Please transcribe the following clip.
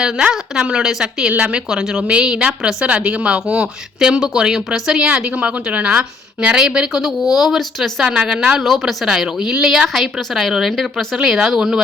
இருந்தால் நம்மளோட சக்தி எல்லாமே குறைஞ்சிரும். மெயினாக ப்ரெஷர் அதிகமாகும், தெம்பு குறையும். ப்ரெஷர் ஏன் அதிகமாகும்னு சொன்னோன்னா, நிறைய பேருக்கு வந்து ஓவர் ஸ்ட்ரெஸ் ஆனாங்கன்னா லோ ப்ரெஷர் ஆயிரும், இல்லையா ஹை ப்ரெஷர் ஆயிரும். ரெண்டு ப்ரெஷரில் ஏதாவது ஒன்று.